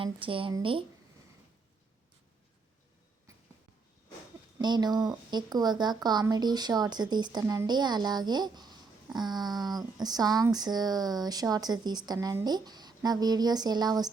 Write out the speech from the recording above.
చేయండి. నేను ఎక్కువగా కామెడీ షార్ట్స్ తీస్తానండి, అలాగే సాంగ్స్ షార్ట్స్ తీస్తానండి. నా వీడియోస్ ఎలా వస్తాయి?